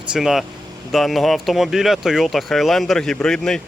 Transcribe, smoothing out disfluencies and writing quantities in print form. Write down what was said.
Ціна даного автомобіля Toyota Highlander гібридний.